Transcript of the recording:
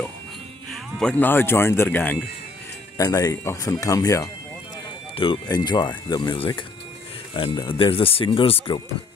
But now I joined their gang and I often come here to enjoy the music. And there's a singers group.